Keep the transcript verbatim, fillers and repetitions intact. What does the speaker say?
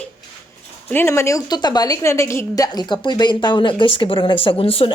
Ali naman iugto ta balik na naghigda. Gikapoy ba yung tawo na, guys, kay burang nagsagunson.